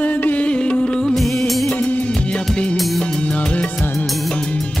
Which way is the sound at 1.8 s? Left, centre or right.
Left.